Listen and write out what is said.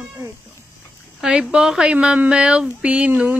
Hi po kay Ma'am Melv P.